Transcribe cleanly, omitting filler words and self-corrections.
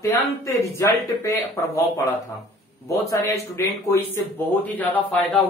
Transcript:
अत्यंत रिजल्ट पे प्रभाव पड़ा था। बहुत सारे स्टूडेंट को इससे बहुत ही ज्यादा फायदा।